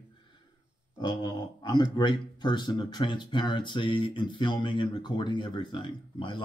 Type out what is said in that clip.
I'm a great person of transparency in filming and recording everything. My